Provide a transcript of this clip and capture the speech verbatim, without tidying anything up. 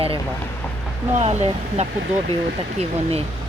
Дерева. Ну, але на худобі отакі вони.